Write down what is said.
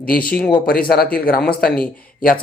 देशिंग व परिसरातील ग्रामस्थांनी याचा.